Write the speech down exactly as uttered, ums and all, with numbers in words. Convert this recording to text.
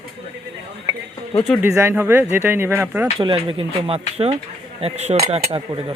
প্রচুর ডিজাইন হবে, যেটাই নেবেন আপনারা চলে আসবে কিন্তু মাত্র একশো টাকা করে।